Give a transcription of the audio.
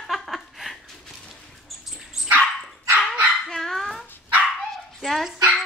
シャシャ。